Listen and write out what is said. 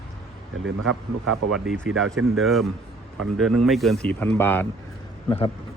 อย่าลืมนะครับ ลูกค้าประวัติดีฟรีดาวน์เช่นเดิมผ่อนเดือนหนึงไม่เกิน 4,000 บาท นะครับ